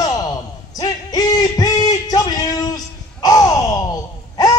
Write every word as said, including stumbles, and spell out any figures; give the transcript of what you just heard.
Welcome to E B W's All.